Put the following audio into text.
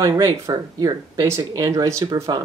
Rate for your basic Android superphone.